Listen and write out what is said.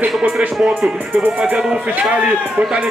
Tomou 3 pontos. Eu vou fazendo um freestyle, tá.